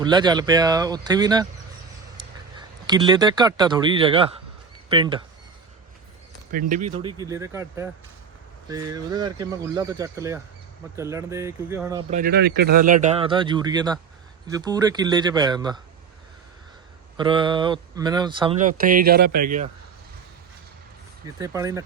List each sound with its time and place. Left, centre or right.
0.0 s a man's voice: centre
6.5 s speech: right
7.0 s speech: centre
12.1 s speech: right; by 15.8 s centre
17.2 s speech: centre
21.3 s speech: centre